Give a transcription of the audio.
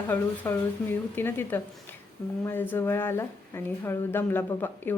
हळूच हळूच मी होती ना तिथं, मग माझ्या जवळ आला आणि हळू दमला बाबा.